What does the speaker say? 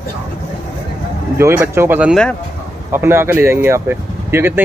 जो भी बच्चों को पसंद है अपने आके ले जाएंगे यहाँ पे। ये कितने?